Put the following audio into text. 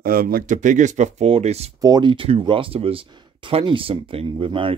Like the biggest before this 42 roster was 20-something with Mario.